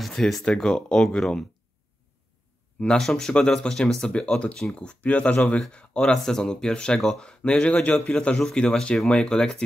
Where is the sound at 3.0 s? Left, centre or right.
Centre.